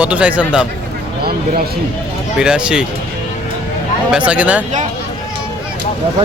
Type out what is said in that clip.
কত চাইছেন দাম? দাম 82। 82। বেচা কিনা?